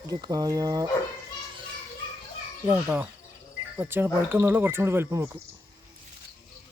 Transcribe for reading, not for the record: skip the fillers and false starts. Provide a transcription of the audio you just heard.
ഇത് കായ ഇതാണ് കേട്ടോ, പച്ചയാണ്, പഴുക്കുന്നുള്ള കുറച്ചും കൂടി വലിപ്പം വെക്കും.